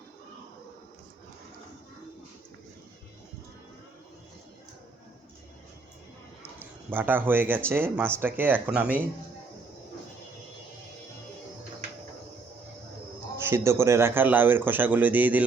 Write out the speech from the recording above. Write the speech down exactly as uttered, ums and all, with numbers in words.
বাটা হয়ে গেছে মাছটাকে। এখন আমি সিদ্ধ করে রাখা লাউয়ের খোসাগুলো দিয়ে দিলাম।